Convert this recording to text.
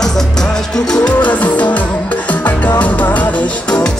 A paz pro coração, acalmar esta.